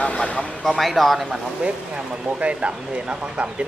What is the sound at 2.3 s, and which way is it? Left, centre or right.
Speech, right.